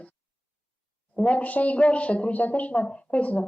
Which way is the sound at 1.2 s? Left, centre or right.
Left.